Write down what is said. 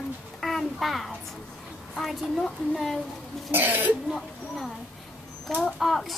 Am bad. I do not know, not know. Go ask.